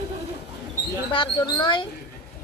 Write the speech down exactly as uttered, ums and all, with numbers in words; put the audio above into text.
দিবার জন্যই।